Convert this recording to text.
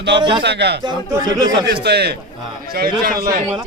नाव पण सांगा. सगळं सांगतो. दिसतंय. सगळं सांगतो तुम्हाला.